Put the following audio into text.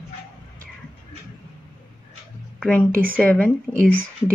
27 is